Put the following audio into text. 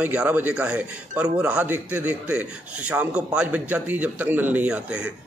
11 बजे का है, पर वो राह देखते देखते शाम को 5 बज जाती है जब तक नल नहीं आते हैं।